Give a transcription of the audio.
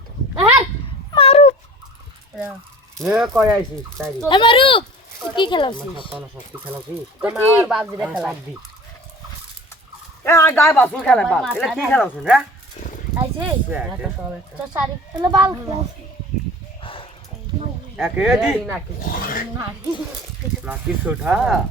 হ্যাঁ মারুফ। এ কয় আইছিস তাই? এ মারুফ, তুই কি খেলাছিস? সব সব কি খেলাছিস? তোমার বাপ যেটা খেলা। দি। এ গায়ে বাসুর খেলা বাল, এটা কি খেলাছিস রে? আইছে। তো সারি এলে বাল। একে দি। নাকি ছোটা।